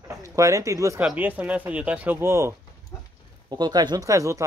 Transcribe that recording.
42 cabeças, né, Sadito? Acho que eu vou colocar junto com as outras.